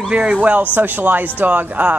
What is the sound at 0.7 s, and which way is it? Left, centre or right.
Speech, right.